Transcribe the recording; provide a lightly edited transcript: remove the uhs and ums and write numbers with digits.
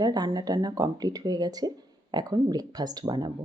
রান্না টান্না কমপ্লিট হয়ে গেছে, এখন ব্রেকফাস্ট বানাবো।